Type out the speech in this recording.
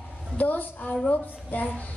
Those are ropes that